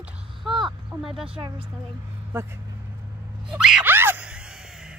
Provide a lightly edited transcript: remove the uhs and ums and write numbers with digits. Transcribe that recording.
Top. Oh, my bus driver's coming. Look.